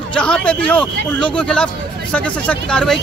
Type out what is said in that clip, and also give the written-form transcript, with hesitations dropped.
जहां पे भी हो उन लोगों के खिलाफ सख्त से सख्त कार्रवाई।